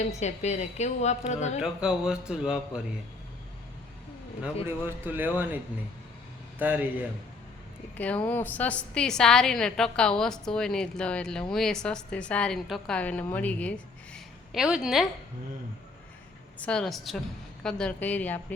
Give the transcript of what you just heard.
છે પહેરે કેવું વાપરો તમે? ટકાઉ વસ્તુ જ વાપરીએ, નબળી વસ્તુ લેવાની જ નહીં, તારી જેમ. કે હું સસ્તી સારી ને ટકાઉ વસ્તુ હોય ને એ જ લઉં, એટલે હું એ સસ્તી સારી ને ટકાઉ એને મળી ગઈ, એવું જ ને? હમ. સરસ છો, કદર કરી આપણી.